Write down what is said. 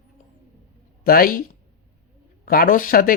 তাই কারোর সাথে।